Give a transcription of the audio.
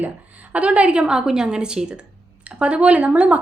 അതുകൊണ്ടായിരിക്കാം ആ കുഞ്ഞ് അങ്ങനെ ചെയ്തത്. അപ്പോൾ അതുപോലെ നമ്മൾ